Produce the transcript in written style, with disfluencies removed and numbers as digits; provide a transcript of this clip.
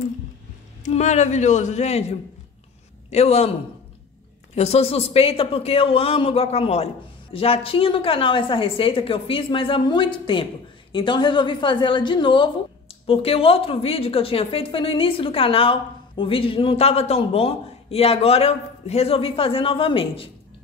Maravilhoso, gente. Eu amo. Eu sou suspeita porque eu amo guacamole. Já tinha no canal essa receita que eu fiz, mas há muito tempo. Então resolvi fazê-la de novo, porque o outro vídeo que eu tinha feito foi no início do canal. O vídeo não estava tão bom e agora eu resolvi fazer novamente.